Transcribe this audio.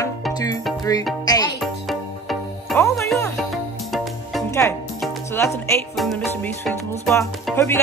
1, 2, 3, 8. Oh my gosh. Okay, so that's an 8 from the Mr. Beast Feastables bar. Hope you guys